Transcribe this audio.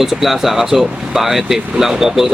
Sa plaza, kaso pangit eh. Walang couple.